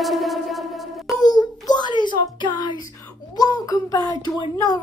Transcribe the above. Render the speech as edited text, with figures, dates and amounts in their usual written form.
What is up, guys? Welcome back to another